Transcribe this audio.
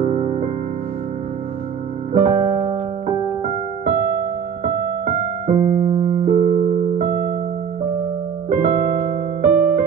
(no speech)